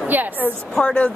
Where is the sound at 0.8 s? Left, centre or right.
Centre.